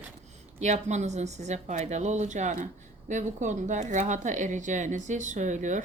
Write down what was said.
Yapmanızın size faydalı olacağını ve bu konuda rahata ereceğinizi söylüyor.